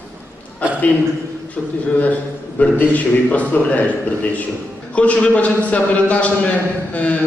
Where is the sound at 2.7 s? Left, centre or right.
Left.